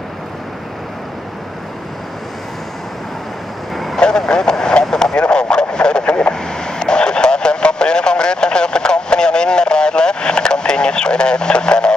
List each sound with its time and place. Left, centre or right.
4.3 s vehicle: left